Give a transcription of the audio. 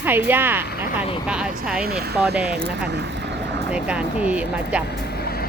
ไผ่หญ้านะคะนี่ก็ใช้เนี่ยปอแดงนะคะนี่ ในการที่มาจับ